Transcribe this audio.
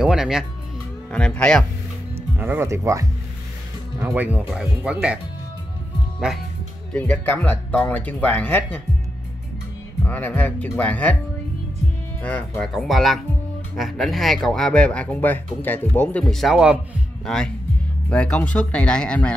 Anh em nha. Anh em thấy không? Nó rất là tuyệt vời. Nó quay ngược lại cũng vẫn đẹp. Đây, chân jack cắm là toàn là chân vàng hết nha. Đó, anh em thấy không? Chân vàng hết. Và cổng ba lăng. Đánh hai cầu AB và A cộng B cũng chạy từ 4 tới 16 ôm. Rồi, về công suất này đây, em này.